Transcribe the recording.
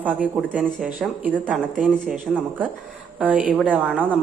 ഓഫാക്കി കൊടുത്തതിന് ശേഷം ഇത് തണുത്തതിന് ശേഷം നമുക്ക് എവിടെ വേണോ.